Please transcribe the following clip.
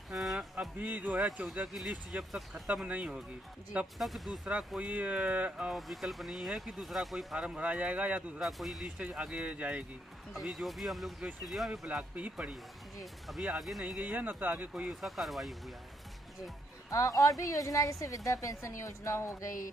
अभी जो है 14 की लिस्ट जब तक खत्म नहीं होगी तब तक दूसरा कोई विकल्प नहीं है कि दूसरा कोई फार्म भरा जाएगा या दूसरा कोई लिस्ट आगे जाएगी। अभी जो भी हम लोग लिस्ट दिया अभी ब्लॉक पे ही पड़ी है जी। अभी आगे नहीं गई है, न तो आगे कोई उसका कार्रवाई हुआ है जी। और भी योजना जैसे वृद्धा पेंशन योजना हो गई।